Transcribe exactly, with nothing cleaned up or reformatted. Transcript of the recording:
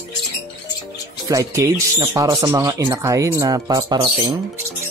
Flight cage na para sa mga inakay na paparating.